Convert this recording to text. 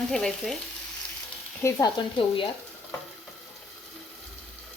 ठेवायचे. हे झाकण ठेवूयात.